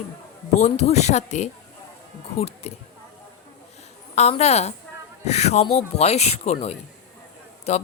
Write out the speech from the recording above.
বন্ধুর সাথে ঘুরতে। আমরা সমবয়স্ক নই। তবে।